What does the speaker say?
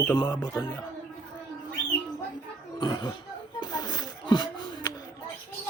Ito mga buto niya.